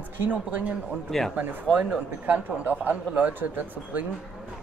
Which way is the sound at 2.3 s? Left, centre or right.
Right.